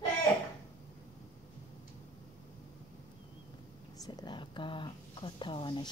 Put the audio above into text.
เสร็จแล้วก็ทอใน